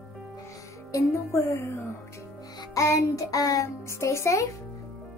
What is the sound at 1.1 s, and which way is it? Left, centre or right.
Speech, left.